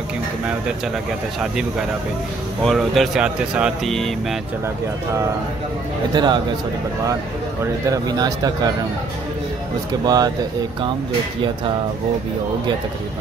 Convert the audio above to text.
क्योंकि मैं उधर चला गया था शादी वगैरह पे, और उधर से आते साथ ही मैं चला गया था इधर आ गया सॉरी बरवाल, और इधर अभी नाश्ता कर रहा हूँ। उसके बाद एक काम जो किया था वो भी हो गया तकरीबन।